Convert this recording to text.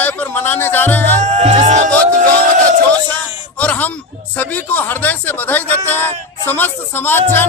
पर मनाने जा रहे हैं, जिसमें बहुत युवाओं का जोश है और हम सभी को हृदय से बधाई देते हैं। समस्त समाजजन।